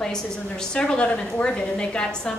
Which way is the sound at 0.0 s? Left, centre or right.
Centre.